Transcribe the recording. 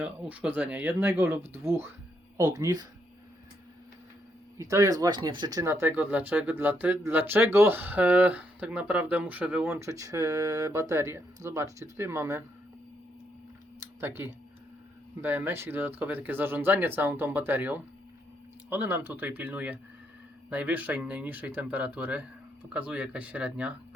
Uszkodzenia jednego lub dwóch ogniw. I to jest właśnie przyczyna tego, dlaczego tak naprawdę muszę wyłączyć baterię. Zobaczcie, tutaj mamy taki BMS-ik, dodatkowe takie zarządzanie całą tą baterią. One nam tutaj pilnuje najwyższej i najniższej temperatury. Pokazuje jakaś średnia.